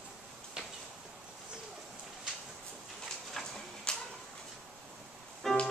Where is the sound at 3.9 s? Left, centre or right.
Centre.